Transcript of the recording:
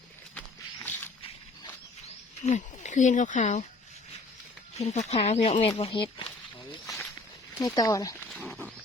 นั่นคือเห็นขาวๆ เห็นขาวๆ พี่น้อง แม่นบ่เห็ด ในตอนะ